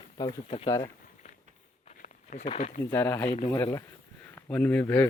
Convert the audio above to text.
पाहू शकता चारा, कशा पद्धतीने चारा आहे डोंगराला. वन वे भेळ.